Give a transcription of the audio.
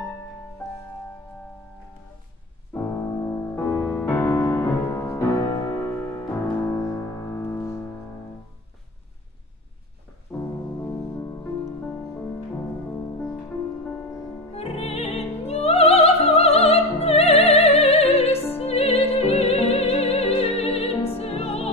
Regnava nel silenzio.